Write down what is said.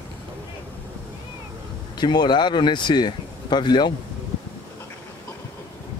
Que moraram nesse pavilhão.